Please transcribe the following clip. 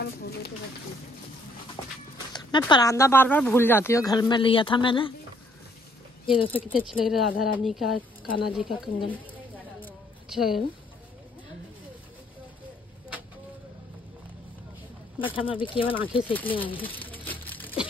मैं परांदा बार बार भूल जाती हूँ, घर में लिया था मैंने। ये दोस्तों कितने अच्छे लग रहे हैं राधा रानी का, कान्हा जी का कंगन, अच्छा लग रहा है ना। बट हम अभी केवल आंखें सेकने आए हैं।